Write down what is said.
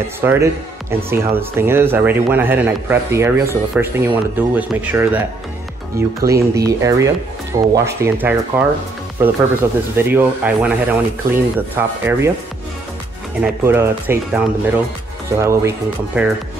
Get started and see how this thing is. I already went ahead and I prepped the area. So the first thing you want to do is make sure that you clean the area or wash the entire car. For the purpose of this video, I went ahead and only cleaned the top area and I put a tape down the middle so that way we can compare.